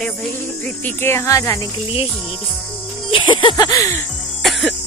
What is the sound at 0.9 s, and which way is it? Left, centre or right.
Speech, left.